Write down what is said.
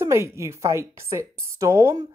To meet you, fake Sipstorm.